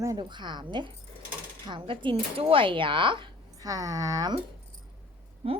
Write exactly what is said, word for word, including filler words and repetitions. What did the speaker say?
แม่ดูขามเนี่ย ขามก็จินจ้วยเหรอขาม